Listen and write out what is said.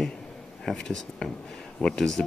have to? What does the